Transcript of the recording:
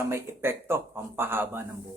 May epekto pampahaba ng buhay.